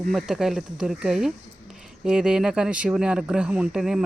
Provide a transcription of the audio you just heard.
ఉమ్మెత్తకాయలు అయితే దొరికాయి. ఏదైనా కానీ శివుని అనుగ్రహం ఉంటేనే.